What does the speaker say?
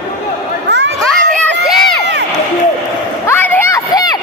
Haydi Yasin! Haydi Yasin!